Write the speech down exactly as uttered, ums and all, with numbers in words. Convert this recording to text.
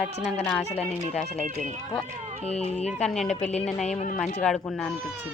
వచ్చినాక నా ఆశలన్నీ నిరాశలు అయిపోయినాయి. పో, ఈ ఈడికన్నా ఎండ పెళ్ళిళ్ళ నయం ఉంది, మంచిగా ఆడుకున్నా అనిపించింది.